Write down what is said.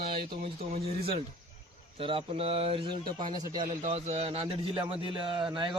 येतो म्हणजे तो म्हणजे रिझल्ट. तर आपण रिझल्ट पाहण्यासाठी आलेलो तेव्हाच नांदेड जिल्ह्यामधील नायगाव.